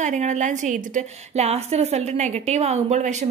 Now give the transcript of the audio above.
കാര്യങ്ങളെല്ലാം ചെയ്തിട്ട് last result negative ആകുമ്പോൾ.